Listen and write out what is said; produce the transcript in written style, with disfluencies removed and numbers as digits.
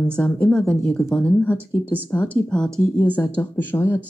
Langsam immer wenn ihr gewonnen hat, gibt es Party Party, ihr seid doch bescheuert.